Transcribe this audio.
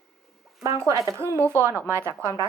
บางคนอาจจะเพิ่ง move on ออกมาจากความรัก